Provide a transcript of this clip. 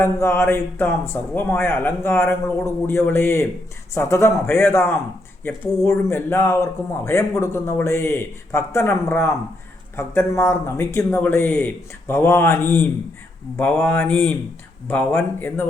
സർവാലങ്കാരയുക്താം സർവമായ അലങ്കാരങ്ങളോടുകൂടിയവളെ, സതതം അഭയതാം എപ്പോഴും എല്ലാവർക്കും അഭയം കൊടുക്കുന്നവളെ, ഭക്തനമ്രാം ഭക്തന്മാർ നമിക്കുന്നവളെ, ഭവാനീം ഭവാനീം ഭവൻ എന്ന്